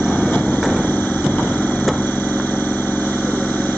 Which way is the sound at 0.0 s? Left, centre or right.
Left.